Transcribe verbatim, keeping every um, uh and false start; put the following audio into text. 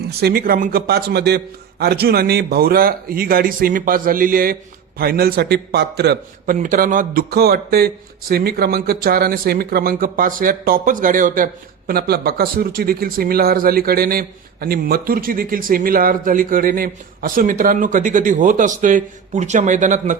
Semi क्रमांक पाच मध्ये अर्जुन आणि भवरा ही गाडी सेमी पास झालेली आहे, फायनलसाठी पात्र. पण मित्रांनो, आज दुःख वाटतंय, सेमी क्रमांक चार आणि सेमी क्रमांक पाच या टॉपच गाड्या होत्या, पण आपला बकासूरची देखील सेमीला हार झाली कडेने आणि मथुरची देखील सेमीला हार झाली कडेने. असं मित्रांनो, कधी कधी होत असतोय. पुढच्या मैदानात.